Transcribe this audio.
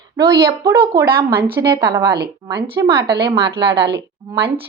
నువ్వు ఎప్పుడూ కూడా మంచినే తలవాలి, మంచి మాటలే మాట్లాడాలి, మంచి.